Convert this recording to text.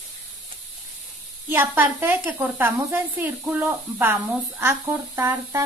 Y aparte de que cortamos el círculo, vamos a cortar también.